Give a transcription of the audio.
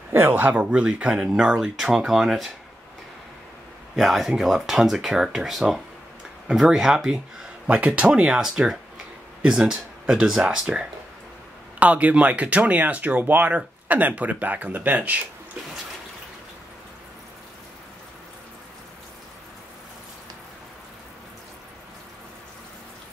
It'll have a really kind of gnarly trunk on it. Yeah, I think it'll have tons of character. So I'm very happy. My Cotoneaster isn't a disaster. I'll give my Cotoneaster a water and then put it back on the bench.